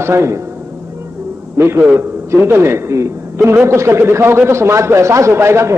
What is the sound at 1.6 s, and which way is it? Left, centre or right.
Speech, right.